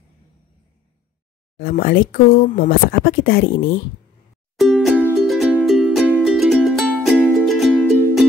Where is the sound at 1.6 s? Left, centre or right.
Left.